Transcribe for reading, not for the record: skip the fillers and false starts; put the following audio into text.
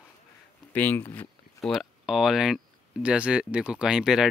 Pink और all and जैसे देखो कहीं पे रेड।